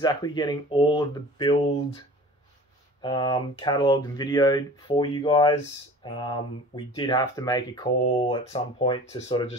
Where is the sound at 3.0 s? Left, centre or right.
Centre.